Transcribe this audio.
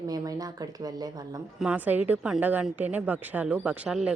మేమైనా అక్కడికి వెళ్ళే వాళ్ళం. మా సైడ్ పండగ అంటేనే భక్షాలు. భక్షాలు.